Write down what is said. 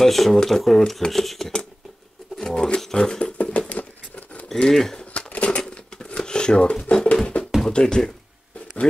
Дальше вот такой вот крышечки. Вот так. И все. Вот эти.